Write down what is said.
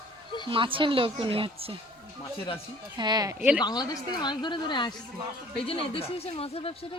মাছের লোক উনি হচ্ছে। মাছের রাশি। হ্যাঁ। বাংলাদেশ থেকে মাছ ধরে ধরে আসছে, এই জন্য এদেশে এসে মাছের ব্যবসাটা।